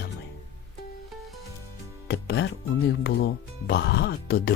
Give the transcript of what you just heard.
Тепер у них було багато друзів.